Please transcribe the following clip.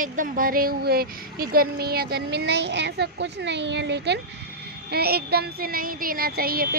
एकदम भरे हुए कि गर्मी है गर्मी नहीं, ऐसा कुछ नहीं है, लेकिन एकदम से नहीं देना चाहिए।